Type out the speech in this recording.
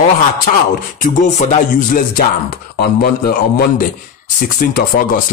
Or her child to go for that useless JAMB on Monday, 16th of August.